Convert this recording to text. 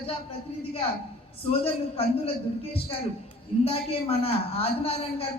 ప్రజాప్రతినిధిగా సోదరులు కందుల దుర్గేష్ గారు, ఇందాకే మన ఆదినారాయణ గారు.